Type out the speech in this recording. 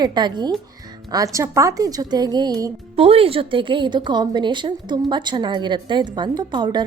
ಆಗಿ ಚಪಾತಿ ಜೊತೆಗೆ, ಈ ಪೂರಿ ಜೊತೆಗೆ ಇದು ಕಾಂಬಿನೇಷನ್ ತುಂಬ ಚೆನ್ನಾಗಿರುತ್ತೆ. ಇದು ಒಂದು ಪೌಡರ್.